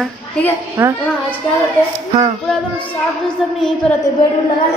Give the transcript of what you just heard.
ठीक है। हाँ? आज क्या करते हैं? हाँ। पूरा एकदम 7 बजे तक यहीं पर रहते, बेड वेड लगा।